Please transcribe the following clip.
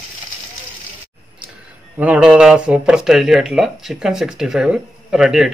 അപ്പോൾ നമ്മുടെ സൂപ്പർ സ്റ്റൈലി ആയിട്ടുള്ള ചിക്കൻ 65 റെഡി ആയിട്ടുണ്ട്.